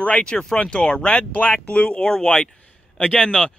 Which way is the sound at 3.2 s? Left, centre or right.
Centre.